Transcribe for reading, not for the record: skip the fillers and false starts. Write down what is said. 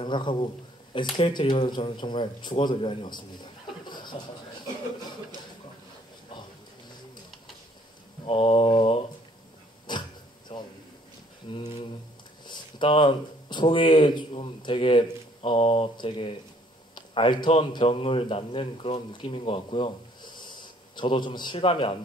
생각하고 SKT 이거는 저는 정말 죽어도 미련이 없습니다. 일단 속이 좀 되게 앓던 병을 낫는 그런 느낌인 것 같고요. 저도 좀 실감이 안.